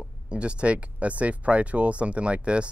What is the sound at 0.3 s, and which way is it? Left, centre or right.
Speech, right.